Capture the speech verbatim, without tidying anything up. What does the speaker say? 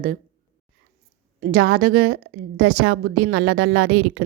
ജാതക ദശാബുദ്ധി നല്ലതല്ലാതെ ഇരിക്കുന്നത്.